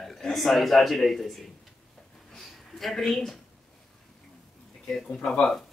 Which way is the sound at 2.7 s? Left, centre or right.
Centre.